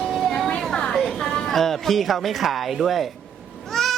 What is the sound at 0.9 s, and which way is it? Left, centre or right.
A woman's voice, centre.